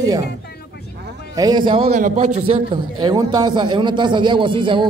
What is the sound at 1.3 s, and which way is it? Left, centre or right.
A man's voice, centre.